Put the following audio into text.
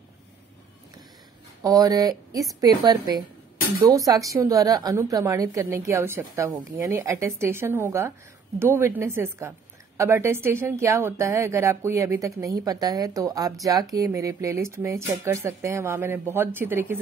और इस पेपर पे 2 साक्षियों द्वारा अनुप्रमाणित करने की आवश्यकता होगी, यानी अटेस्टेशन होगा 2 विटनेसेस का। अब अटेस्टेशन क्या होता है, अगर आपको ये अभी तक नहीं पता है तो आप जाके मेरे प्लेलिस्ट में चेक कर सकते हैं, वहां मैंने बहुत अच्छी तरीके से।